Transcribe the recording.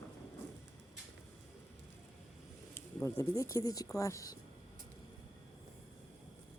Burada bir de kedicik var.